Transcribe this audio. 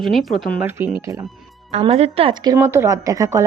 দুজনেই প্রথমবার ফিরনি খেলাম। আমাদের তো আজকের মতো রথ দেখা কলা।